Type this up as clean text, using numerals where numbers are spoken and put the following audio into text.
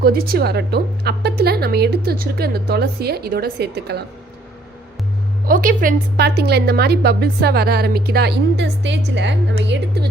கொதிச்சு வரட்டும். அப்பத்தில் நம்ம எடுத்து வச்சுருக்க இந்த துளசியை இதோட சேர்த்துக்கலாம். ஓகே ஃப்ரெண்ட்ஸ், பார்த்தீங்களா இந்த மாதிரி பபிள்ஸாக வர ஆரம்பிக்குதா? இந்த ஸ்டேஜில் நம்ம எடுத்து